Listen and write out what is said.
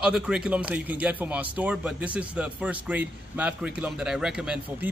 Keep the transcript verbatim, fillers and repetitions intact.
Other curriculums that you can get from our store, but this is the first grade math curriculum that I recommend for people.